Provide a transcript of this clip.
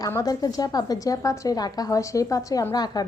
আমাদেরকে যেভাবে যে পাত্রে রাখা হয় সেই পাত্রে আমরা আকার।